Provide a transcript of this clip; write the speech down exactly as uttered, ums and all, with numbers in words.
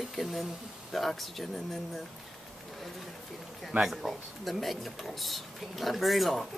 And then the oxygen, and then the Magnapulse. The Magnapulse. Not very long.